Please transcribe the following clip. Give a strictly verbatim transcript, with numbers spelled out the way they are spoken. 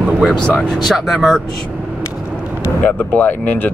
The website. Shop that merch. Got the black Ninja.